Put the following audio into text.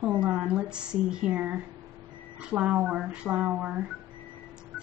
Hold on, let's see here. Flower, flower.